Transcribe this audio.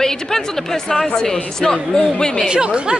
But it depends on the personality. It's not all women. If you're clever.